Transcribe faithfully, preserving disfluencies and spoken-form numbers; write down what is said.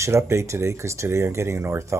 Should update today because today I'm getting an orthotic.